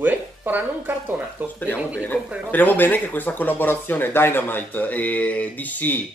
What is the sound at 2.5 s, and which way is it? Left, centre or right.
Speech, left.